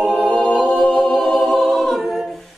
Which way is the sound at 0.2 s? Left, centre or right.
Centre.